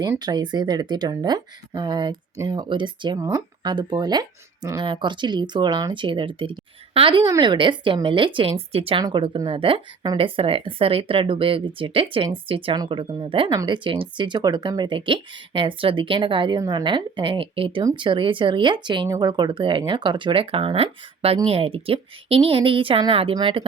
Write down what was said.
Trace ചെയ്തെടുത്തിട്ടുണ്ട്. ഒരു സ്റ്റെമ്മും അതുപോലെ കുറച്ച് ലീഫുകളാണ് ചെയ്തെടുത്തിരിക്കുന്നത്. ആദ്യം നമ്മളിവിടെ സ്റ്റെമ്മിൽ ചെയിൻ സ്റ്റിച്ചാണ് കൊടുക്കുന്നത്. നമ്മുടെ സെറി ത്രെഡ് ഉപയോഗിച്ചിട്ട് ചെയിൻ സ്റ്റിച്ചാണ് കൊടുക്കുന്നത്. നമ്മുടെ ചെയിൻ സ്റ്റിച്ച് കൊടുക്കുമ്പോഴത്തേക്ക് ശ്രദ്ധിക്കേണ്ട കാര്യം എന്ന് പറഞ്ഞാൽ ഏറ്റവും ചെറിയ ചെറിയ ചെയിനുകൾ കൊടുത്തു കഴിഞ്ഞാൽ കുറച്ചുകൂടെ കാണാൻ ഭംഗിയായിരിക്കും. ഇനി എന്റെ ഈ ചാനൽ ആദ്യമായിട്ട്